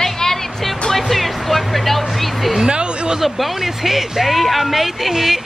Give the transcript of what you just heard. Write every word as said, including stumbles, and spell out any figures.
They added ten points to your score for no reason. No, it was a bonus hit, babe. I made the hit.